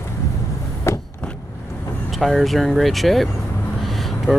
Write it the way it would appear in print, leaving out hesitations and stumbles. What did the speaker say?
Tires are in great shape. Door